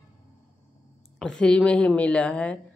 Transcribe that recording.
Free में ही मिला है।